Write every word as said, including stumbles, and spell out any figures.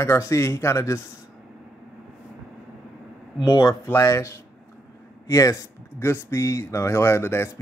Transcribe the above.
Garcia, he kind of just more flash. He has good speed. You know, he'll have that speed.